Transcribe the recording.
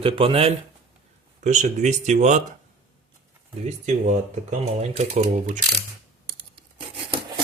Панель пише 200 Вт. 200 Вт, така маленька коробочка.